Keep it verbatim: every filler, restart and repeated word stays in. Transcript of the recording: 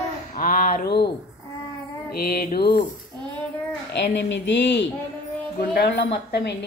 ఆరు, ఏడు, ఎనిమిది. గుండ్రంలో మొత్తం ఎన్ని?